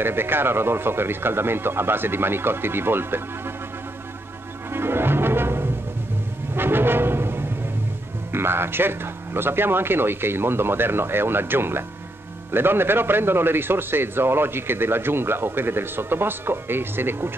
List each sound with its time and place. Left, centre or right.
0.0 s a man's voice: right
4.7 s brass instrument: right
6.5 s music: right
8.3 s a man's voice: right